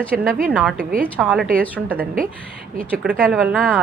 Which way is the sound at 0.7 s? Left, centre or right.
Right.